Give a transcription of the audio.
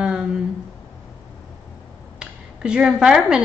Because your environment